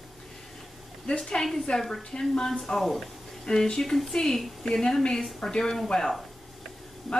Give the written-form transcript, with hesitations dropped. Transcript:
This tank is over 10 months old, and as you can see, the anemones are doing well.